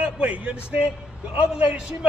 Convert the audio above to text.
That way, you understand? The other lady, she